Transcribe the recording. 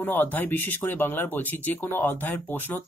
অধ্যায়, বিশেষ করে বাংলার বলছি, যে কোনো অধ্যায়ের প্রশ্ন।